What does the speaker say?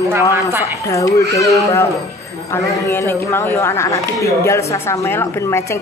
Ora macak dawul-dawul kaya anu ngene iki mau yo anak-anak ditinggal sasa melok ben matching.